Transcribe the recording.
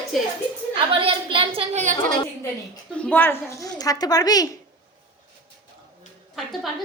আবার এর plan change হয়ে যাচ্ছে নাকি? বল, থাকতে পারবি? থাকতে পারবে।